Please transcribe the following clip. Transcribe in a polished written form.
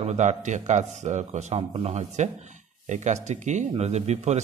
মধ্যে 8টি কাজ সম্পূর্ণ হয়েছে। এই কাজটি কি? যে বিফোর।